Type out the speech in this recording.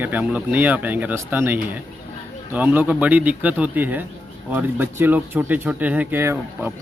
पे हम लोग नहीं आ पाएंगे, रास्ता नहीं है, तो हम लोग को बड़ी दिक्कत होती है। और बच्चे लोग छोटे छोटे हैं कि।